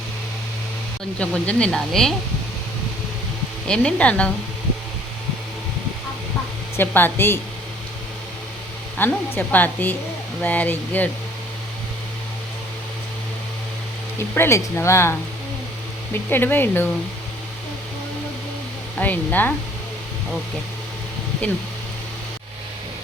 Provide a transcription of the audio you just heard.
కొంచెం కొంచెం తినాలి. ఏం తింటాను? చపాతి అను, చపాతి. Very good. ఇప్పుడే లేచినావా? బిట్ట ఎడిపోయిండు? అయిందా? ఓకే, తిను.